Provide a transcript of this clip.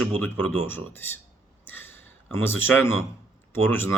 Будуть продовжуватися. А ми, звичайно, поруч з